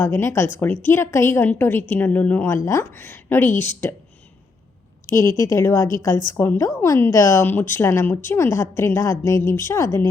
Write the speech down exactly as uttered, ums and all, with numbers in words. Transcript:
ಹಾಗೆಯೇ ಕಲಿಸ್ಕೊಳ್ಳಿ, ತೀರಾ ಕೈಗೆ ಅಂಟೋ ರೀತಿನಲ್ಲೂ ಅಲ್ಲ. ನೋಡಿ, ಇಷ್ಟು ಈ ರೀತಿ ತೆಳುವಾಗಿ ಕಲಿಸ್ಕೊಂಡು ಒಂದು ಮುಚ್ಚಳನ ಮುಚ್ಚಿ ಒಂದು ಹತ್ತರಿಂದ ಹದಿನೈದು ನಿಮಿಷ ಅದನ್ನೇ.